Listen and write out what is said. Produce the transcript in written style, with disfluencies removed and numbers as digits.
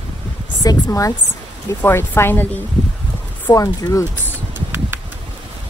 6 months before it finally formed roots.